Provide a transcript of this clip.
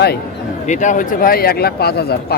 ভাই এটা হচ্ছে ভাই 1,05,000।